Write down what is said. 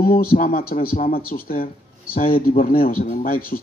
Selamat, saya bilang, "Selamat, Suster. Saya di Borneo." Saya bilang, "Baik, Suster."